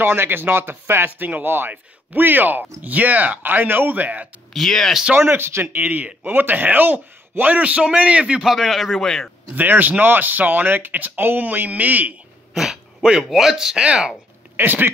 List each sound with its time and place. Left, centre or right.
0.0 s speech: right
4.6 s a man's voice: centre
5.1 s speech: right
5.4 s speech: right
5.9 s speech: right
8.4 s a man's voice: centre
9.6 s speech: right
13.2 s speech: centre
14.6 s speech: right